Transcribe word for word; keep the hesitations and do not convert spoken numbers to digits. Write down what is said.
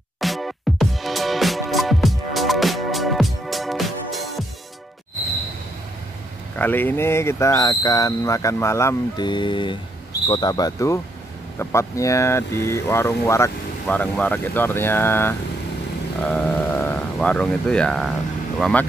Kali ini kita akan makan malam di Kota Batu, tepatnya di Warung Warak. Warung Warak itu artinya eh, warung itu ya rumah makan.